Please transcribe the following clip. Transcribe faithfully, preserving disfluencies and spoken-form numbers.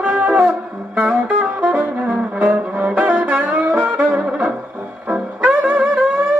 (no speech)